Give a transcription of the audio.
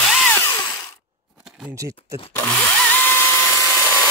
Niin sitten tämä.